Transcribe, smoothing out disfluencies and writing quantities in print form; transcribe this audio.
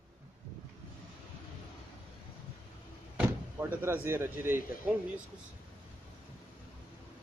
Porta traseira direita com riscos.